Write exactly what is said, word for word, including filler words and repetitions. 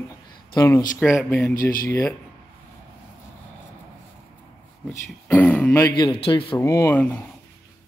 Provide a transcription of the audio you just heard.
Thrown in the scrap bin just yet. But you may get a two for one.